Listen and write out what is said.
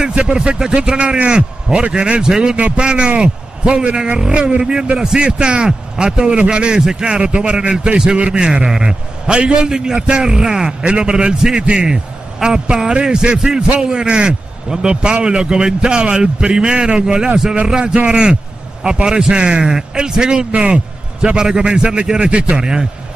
Perfecta contra el área, porque en el segundo palo Foden agarró durmiendo la siesta a todos los galeses, claro, tomaron el té y se durmieron. Hay gol de Inglaterra, el hombre del City. Aparece Phil Foden. Cuando Pablo comentaba el primero golazo de Rashford, aparece el segundo. Ya para comenzar le queda esta historia.